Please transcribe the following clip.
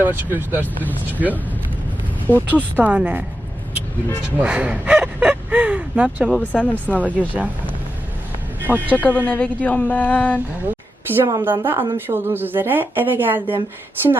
Var çıkıyor işte, ders 20'si çıkıyor. 30 tane. 20'si çıkmaz ha. Ne yapacağım baba, sen de mi sınava gireceksin? Hoşça kalın, eve gidiyorum ben. Pijamamdan da anlamış olduğunuz üzere eve geldim. Şimdi